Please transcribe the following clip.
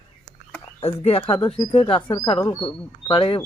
আজকে একাদশীতে গাছের কাঁঠাল পাড়ে।